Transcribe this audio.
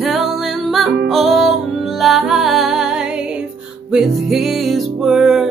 Telling my own life with his words.